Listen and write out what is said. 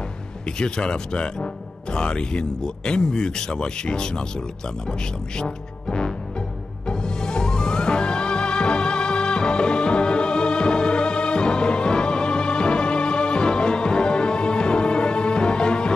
İki tarafta tarihin bu en büyük savaşı için hazırlıklarına başlamıştır.